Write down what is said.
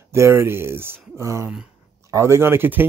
There it is. Are they going to continue?